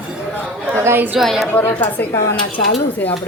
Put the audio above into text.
તો ગાઈસ, જો અહીંયા પરોઠા શેકાવાના ચાલુ છે આપણે.